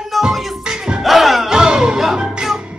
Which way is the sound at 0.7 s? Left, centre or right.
Right.